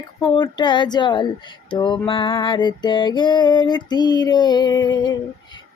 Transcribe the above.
ফোঁটা জল তোমার ত্যাগের তীরে।